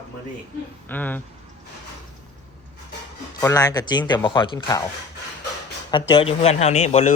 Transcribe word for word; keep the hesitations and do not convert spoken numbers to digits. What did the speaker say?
มื้อนี้ อืม คนหลายก็จริงแต่บ่ค่อยกินข้าว คันเจออยู่เรือนเฮานี้บ่ลืม